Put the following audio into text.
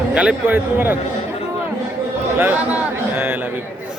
গালিব কই, ঈদ মুবারক। হ্যাঁ, লাবিব।